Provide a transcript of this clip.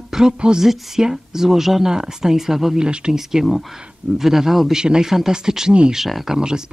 Propozycja złożona Stanisławowi Leszczyńskiemu wydawałoby się najfantastyczniejsza, jaka może